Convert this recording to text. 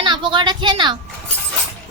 না, পকোড়াটা খেয়ে নাও।